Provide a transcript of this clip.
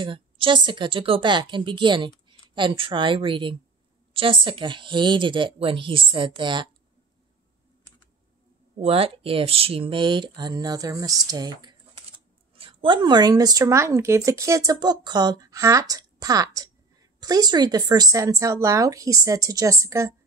Jessica to go back and begin and try reading. Jessica hated it when he said that. What if she made another mistake? One morning, Mr. Martin gave the kids a book called Hot Pot. "Please read the first sentence out loud," he said to Jessica.